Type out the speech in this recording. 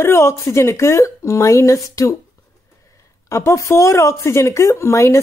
ஒரு ஆக்சிஜனுக்கு -2, அப்போ 4 ஆக்சிஜனுக்கு.